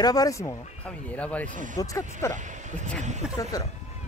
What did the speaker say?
選ばれし者。神に選ばれし。どっちかっつったら。どっちかっつったら。